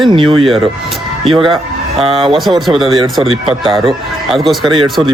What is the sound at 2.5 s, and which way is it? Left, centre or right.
Speech, centre.